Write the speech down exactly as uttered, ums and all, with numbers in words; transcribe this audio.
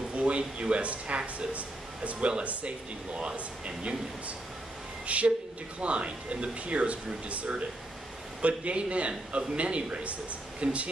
Avoid U S taxes, as well as safety laws and unions. Shipping declined and the piers grew deserted. But gay men of many races continued.